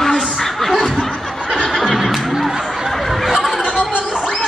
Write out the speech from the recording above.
Ako pa gusto.